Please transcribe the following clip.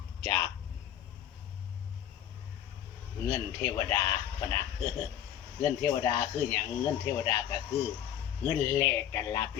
จากเงินเทวดาพะนะ เงินเทวดาคือหยัง เงินเทวดาก็คือเงินเลขกันละ